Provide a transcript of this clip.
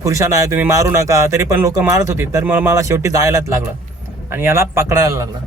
फुरशान आहे, तुम्ही मारू नका, तरी पण लोक मारत होती. तर मग मला शेवटी जायलाच लागलं आणि याला पकडायला लागलं.